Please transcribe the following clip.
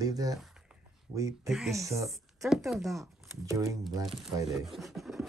Believe that? We picked this up Turtle duck. During Black Friday.